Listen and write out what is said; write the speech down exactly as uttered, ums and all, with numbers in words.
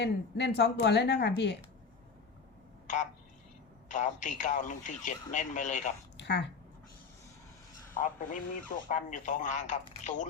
น้นเน้นสองตัวเลยนะคะพี่ ครับ สามสี่เก้าหนึ่งสี่เจ็ดเน้นไปเลยครับ ค่ะ เอาทีนี้มีตัวกันอยู่สองหางครับศูนย์